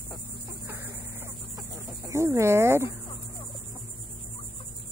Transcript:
Hey, Red.